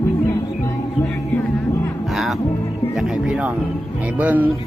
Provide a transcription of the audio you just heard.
อ้าวอยากให้พี่น้องให้เบิ้ง